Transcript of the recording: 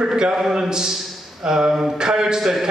Governance codes that